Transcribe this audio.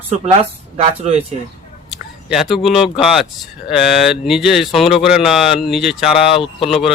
800 plus গাছ রয়েছে। এতগুলো গাছ নিজে সংগ্রহ করে না নিজে চারা উৎপন্ন করে?